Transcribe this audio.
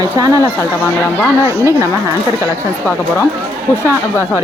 சேனலை அசால்ட்டாக வாங்கலாம் வாங்க. இன்றைக்கி நம்ம ஹேங்கர் கலெக்ஷன்ஸ் பார்க்க போகிறோம். சாரி.